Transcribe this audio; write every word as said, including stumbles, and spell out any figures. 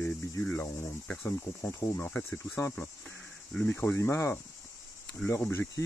Bidules, là, on, personne ne comprend trop, mais en fait c'est tout simple. Le microzyma, leur objectif,